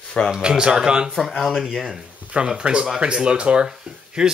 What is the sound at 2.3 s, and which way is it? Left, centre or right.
Speech, right.